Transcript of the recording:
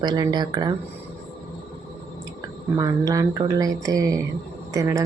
రూపాయలండి అక్కడ. మనలాంటి వాళ్ళు అయితే తినడం.